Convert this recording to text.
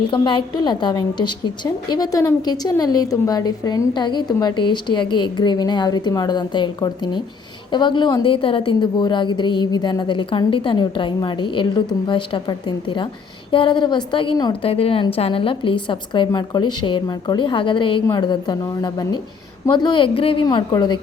Welcome back to Latha Venkatesh Kitchen. ಇವತ್ತು ನಮ್ಮ ಕಿಚನಲ್ಲಿ ತುಂಬ ಡಿಫ್ರೆಂಟಾಗಿ, ತುಂಬ ಟೇಸ್ಟಿಯಾಗಿ ಎಗ್ ಗ್ರೇವಿನ ಯಾವ ರೀತಿ ಮಾಡೋದಂತ ಹೇಳ್ಕೊಡ್ತೀನಿ. ಯಾವಾಗಲೂ ಒಂದೇ ಥರ ತಿಂದು ಬೋರ್ ಆಗಿದ್ದರೆ ಈ ವಿಧಾನದಲ್ಲಿ ಖಂಡಿತ ನೀವು ಟ್ರೈ ಮಾಡಿ, ಎಲ್ಲರೂ ತುಂಬ ಇಷ್ಟಪಟ್ಟು ತಿಂತೀರಾ. ಯಾರಾದರೂ ಹೊಸ್ದಾಗಿ ನೋಡ್ತಾ ಇದ್ದರೆ ನನ್ನ ಚಾನಲ್ನ ಪ್ಲೀಸ್ ಸಬ್ಸ್ಕ್ರೈಬ್ ಮಾಡ್ಕೊಳ್ಳಿ, ಶೇರ್ ಮಾಡ್ಕೊಳ್ಳಿ. ಹಾಗಾದರೆ ಹೇಗೆ ಮಾಡೋದಂತ ನೋಡೋಣ ಬನ್ನಿ. ಮೊದಲು ಎಗ್ ಗ್ರೇವಿ ಮಾಡ್ಕೊಳ್ಳೋದಕ್ಕೆ.